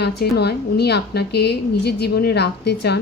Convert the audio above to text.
আছে নয়, উনি আপনাকে নিজের জীবনে রাখতে চান।